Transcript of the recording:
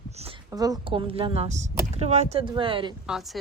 Велком для нас. Відкривайте двері. А, це